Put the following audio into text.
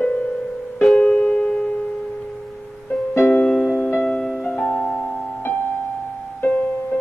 (no speech)